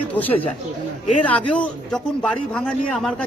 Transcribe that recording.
ধসে যায়। এর আগেও যখন বাড়ি ভাঙা নিয়ে আমার কাছে